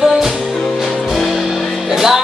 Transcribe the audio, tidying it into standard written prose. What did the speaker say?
'Cause I